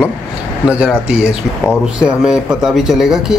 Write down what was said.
नज़र आती है इसमें, और उससे हमें पता भी चलेगा कि।